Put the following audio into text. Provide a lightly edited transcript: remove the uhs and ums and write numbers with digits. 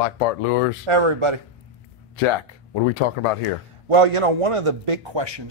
Black Bart Lures. Everybody. Jack, what are we talking about here? Well, you know, one of the big questions